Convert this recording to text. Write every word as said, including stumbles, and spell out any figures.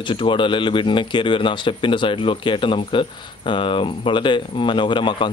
ചുറ്റുപാട് അല്ലെങ്കിൽ വീടിന് കയറി വരുന്ന ആ സ്റ്റെപ്പിന്റെ സൈഡിലൊക്കെ ആയിട്ട് നമുക്ക് വളരെ മനോഹരമാക്കാൻ.